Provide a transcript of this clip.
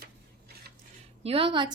이와 같이.